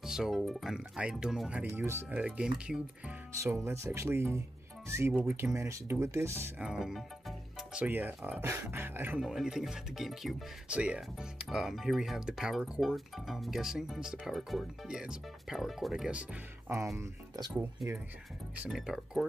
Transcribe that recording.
So, and I don't know how to use a GameCube, so let's actually see what we can manage to do with this. So yeah, I don't know anything about the GameCube. So yeah, here we have the power cord. I'm guessing it's the power cord. Yeah, it's a power cord, I guess. That's cool. Yeah, he sent me a power cord.